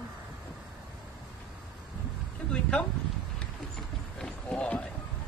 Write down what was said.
Kibbley, come. Good boy.